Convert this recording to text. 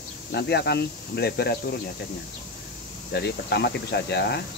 Nanti akan melebar ya turun ya catnya. Jadi pertama tipis saja.